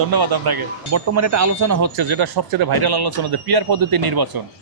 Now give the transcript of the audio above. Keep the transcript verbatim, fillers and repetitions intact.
ধন্যবাদ আপনাকে। বর্তমানে একটা আলোচনা হচ্ছে, যেটা সবচেয়ে ভাইরাল আলোচনা, যে পিয়ার পদ্ধতি নির্বাচন।